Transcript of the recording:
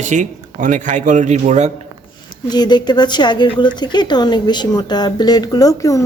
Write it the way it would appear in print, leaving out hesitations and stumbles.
বেশি, অনেক হাই কোয়ালিটির প্রোডাক্ট। জি, দেখতে পাচ্ছি আগেরগুলো থেকে এটা অনেক বেশি মোটা, আর ব্লেডগুলোও কি।